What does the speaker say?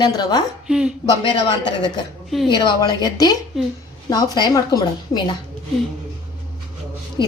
ರವಾ, ಬೊಂಬೆ ರವಾ ಅಂತಾರೆ ಇದಕ್ಕೆ. ಈ ರವಾ ಒಳಗೆ ಎದ್ದಿ ನಾವು ಫ್ರೈ ಮಾಡ್ಕೊಂಬಿಡೋಣ ಮೀನಾ. ಈ.